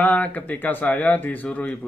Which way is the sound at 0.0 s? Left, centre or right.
Left.